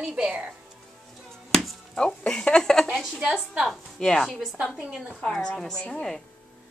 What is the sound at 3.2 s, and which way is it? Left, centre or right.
Speech, centre.